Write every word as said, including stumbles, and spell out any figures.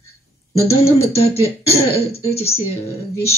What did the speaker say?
На данном этапе эти все вещи.